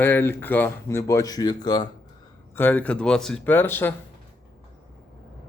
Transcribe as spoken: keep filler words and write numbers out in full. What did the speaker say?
Елька, не бачу яка. Келька двадцять перша.